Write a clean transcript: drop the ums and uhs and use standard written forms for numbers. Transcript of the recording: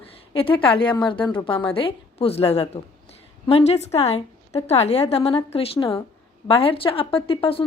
येथे कालियामर्दन रूपामध्ये पूजला जातो. म्हणजेच काय, तर कालिया दमनात कृष्ण बाहेरच्या आपत्तीपासून.